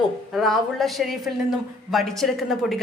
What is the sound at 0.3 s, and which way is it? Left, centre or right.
A woman's voice, centre.